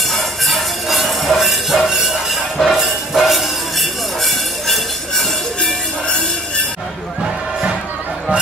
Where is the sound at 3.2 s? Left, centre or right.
Centre.